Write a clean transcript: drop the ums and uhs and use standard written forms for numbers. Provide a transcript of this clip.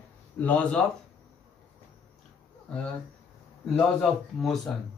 Laws of motion.